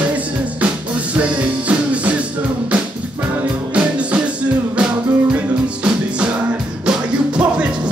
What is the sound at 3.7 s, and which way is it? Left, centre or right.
Music, centre.